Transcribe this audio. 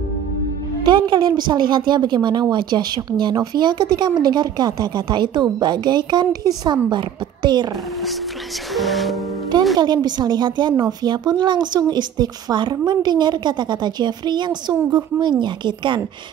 Dan kalian bisa lihat ya bagaimana wajah syoknya Novia ketika mendengar kata-kata itu, bagaikan disambar petir. Dan kalian bisa lihat ya, Novia pun langsung istighfar mendengar kata-kata Jeffrey yang sungguh menyakitkan.